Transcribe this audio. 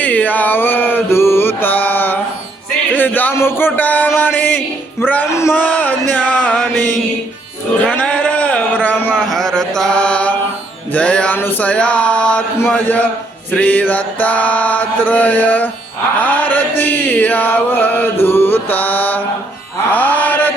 अवधूता, सिद्धा मुकुटमणी ब्रह्मज्ञानी घनर ब्रह्महर्ता, जय अनुसयात्मज श्री दत्तात्रय आरती अवधूता. आरती.